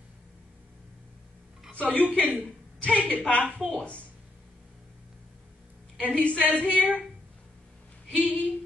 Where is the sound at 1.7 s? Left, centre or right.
Left.